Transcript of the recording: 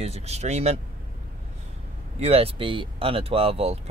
Music streaming, USB and a 12 volt.